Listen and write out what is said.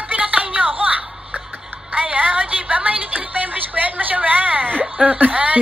Pinatay niyo ako ah. Ayan, o diba? Mainit-init pa yung biskwit, masarap.